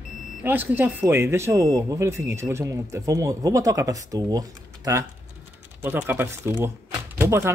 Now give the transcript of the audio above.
Eu acho que já foi. Deixa eu... Vou fazer o seguinte, vou botar o capacitor, tá? Vou botar o capacitor. Vou botar.